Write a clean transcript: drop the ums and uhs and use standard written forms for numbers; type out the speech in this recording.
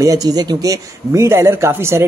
बढ़िया चीज़ है, क्योंकि मी डायलर काफ़ी सारे